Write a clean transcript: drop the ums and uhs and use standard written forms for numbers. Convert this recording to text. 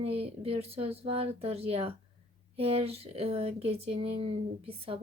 Hani bir söz vardır ya, her gecenin bir sabahı.